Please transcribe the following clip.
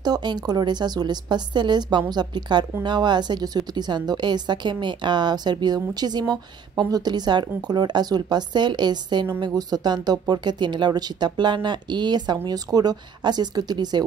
En colores azules pasteles vamos a aplicar una base. Yo estoy utilizando esta que me ha servido muchísimo. Vamos a utilizar un color azul pastel. Este no me gustó tanto porque tiene la brochita plana y está muy oscuro, así es que utilicé